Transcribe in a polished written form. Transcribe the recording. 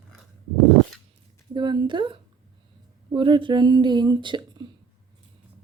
இது வந்து ஒரு 2 இன்ச்சு.